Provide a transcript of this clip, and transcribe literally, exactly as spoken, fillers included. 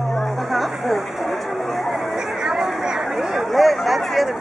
Uh-huh. Look, that's the other.